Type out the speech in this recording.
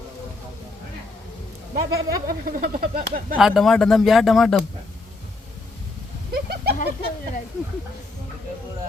ஆட்டம் ஆட்டம் தம்பி, ஆட்டம் ஆட்டம்.